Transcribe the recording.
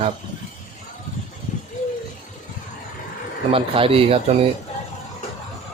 ครับ น้ำมันขายดีครับช่วงนี้